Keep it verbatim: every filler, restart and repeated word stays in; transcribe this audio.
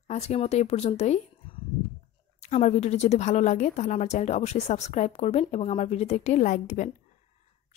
আজকের মতো এ পর্যন্তই। আমার ভিডিওটি যদি ভালো লাগে তাহলে আমার চ্যানেলটি অবশ্যই সাবস্ক্রাইব করবেন এবং আমার ভিডিওতে একটি লাইক দিবেন।